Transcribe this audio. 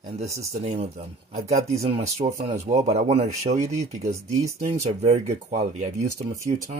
And this is the name of them. I've got these in my storefront as well, but I wanted to show you these because these things are very good quality. I've used them a few times.